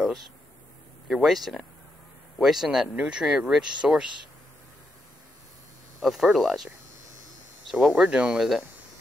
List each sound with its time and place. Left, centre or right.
1.0 s speech: centre
6.0 s speech: centre